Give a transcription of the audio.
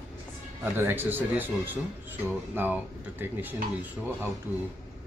Other accessories also. So now the technician will show how to